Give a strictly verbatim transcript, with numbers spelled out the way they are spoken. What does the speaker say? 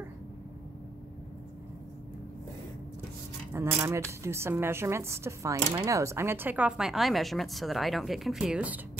And then I'm going to do some measurements to find my nose. I'm going to take off my eye measurements so that I don't get confused.